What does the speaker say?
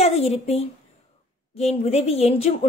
இருப்பேன். என் உதவி என்றும்.